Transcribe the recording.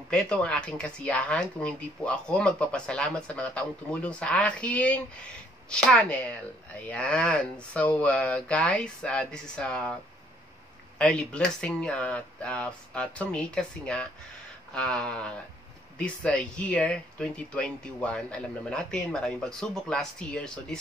Kompleto ang aking kasiyahan kung hindi po ako magpapasalamat sa mga taong tumulong sa aking channel. Ayan. So, guys, this is a early blessing to me kasi nga this year, 2021, alam naman natin, maraming pagsubok last year. So, this